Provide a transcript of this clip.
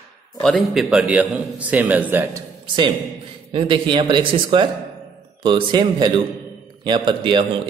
Orange paper लिया हूँ, same as that, same. देखिए यहाँ पर एक्स स्क्वायर तो सेम वैल्यू यहाँ पर दिया हूँ।